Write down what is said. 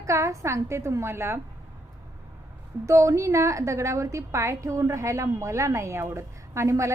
का सांगते तुम्हाला, दोन्ही ना दगडावरती पाय ठेवून राहायला मला नाही आवडत आणि मला.